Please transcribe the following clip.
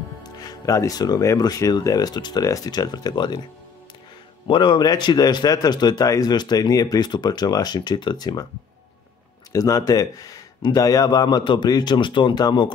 Radi se o novembru 1944. godine. Moram vam reći da je šteta što je taj izveštaj nije pristupačan vašim čitaocima. Znate, da ja vama to pričam što on tamo.